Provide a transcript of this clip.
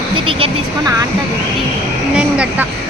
Ticket తీసుకొని ఆడుతుంది. నేను గట్ట.